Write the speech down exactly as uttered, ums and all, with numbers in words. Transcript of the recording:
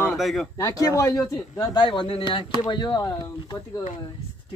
दाइको। यहाँ के भयो यो चाहिँ? दाइ भनिदिनु, यहाँ के भयो, कतिको?